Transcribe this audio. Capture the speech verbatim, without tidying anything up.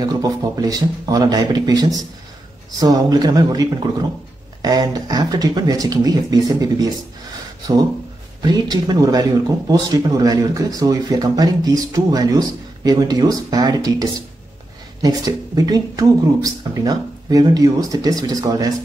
A group of population, all are diabetic patients. So அவங்களுக்கு நம்ம ஒரு treatment கொடுக்குறோம் and after treatment we are checking the F B S and P P B S. So pre treatment ஒரு value இருக்கும், post treatment ஒரு value இருக்குது. So if you are comparing these two values, we are going to use paired t test. Next, between two groups அப்படின்னா we are going to use the test which is called as